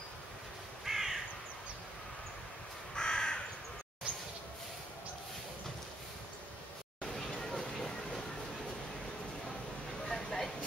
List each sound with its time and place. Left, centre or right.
0.8 s crow: centre
2.9 s crow: centre
7.2 s a sound: centre
10.0 s vehicle: centre